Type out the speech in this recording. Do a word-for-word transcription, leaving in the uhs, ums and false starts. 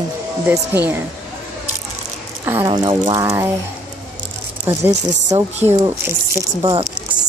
This pen. I don't know why, but this is so cute. It's six bucks.